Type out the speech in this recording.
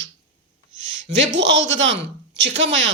Ve bu algıdan çıkamayan